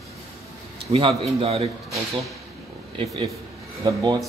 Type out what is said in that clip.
We have indirect also, if the both.